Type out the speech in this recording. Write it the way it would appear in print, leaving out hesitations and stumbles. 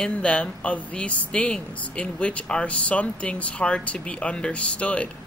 In them of these things, in which are some things hard to be understood.